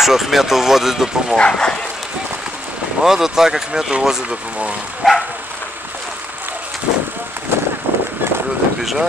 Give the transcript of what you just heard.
Що Ахметов возить допомогу. От отак Ахметов возить допомогу. Люди біжать.